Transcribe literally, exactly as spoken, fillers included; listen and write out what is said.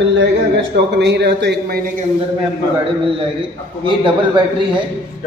मिल जाएगा। अगर स्टॉक नहीं रहा तो एक महीने के अंदर में आपको गाड़ी मिल जाएगी। ये डबल बैटरी है।